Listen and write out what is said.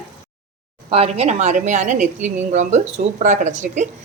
பாருங்கள், நம்ம அருமையான நெத்திலி மீன் குழம்பு சூப்பராக கிடச்சிருக்கு.